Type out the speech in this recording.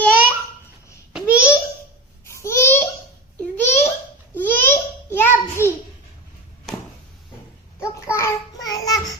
A B C D E F G. तो काय मला.